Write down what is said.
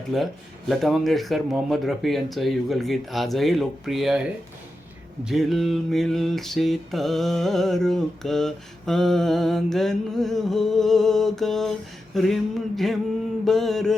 लता मंगेशकर, मोहम्मद रफी यांचं हे युगलगीत आजही लोकप्रिय आहे. झिलमिल सितारों का आंगन होगा, रिमझिम.